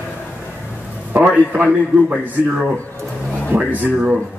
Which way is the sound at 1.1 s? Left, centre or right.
Right.